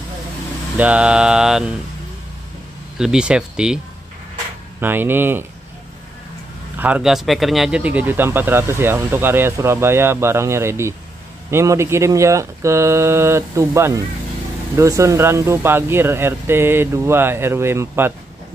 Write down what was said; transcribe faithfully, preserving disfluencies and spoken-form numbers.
dan lebih safety. Nah, ini harga speakernya aja tiga juta empat ratus ribu ya. Untuk area Surabaya barangnya ready. Ini mau dikirim ya ke Tuban, Dusun Randu Pagir, R T dua R W empat.